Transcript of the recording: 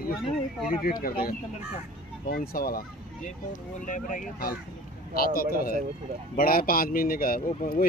Irritate कर देगा। कौन सा वाला? वो लेबरा। हाँ, आता तो है, बड़ा है, 5 महीने का है वो।